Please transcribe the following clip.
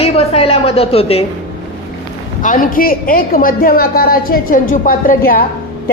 बसायला मदत होते. आणखी एक मध्यम आकाराचे चंचुपात्र घ्या.